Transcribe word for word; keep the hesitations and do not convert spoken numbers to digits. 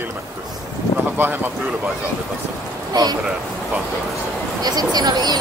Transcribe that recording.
Ilmetty. Vähän vähemmän pylväitä oli tässä Tampereen Pantheonissa. Ja sitten siinä oli.